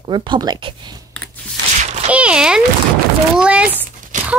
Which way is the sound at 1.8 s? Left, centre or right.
Right.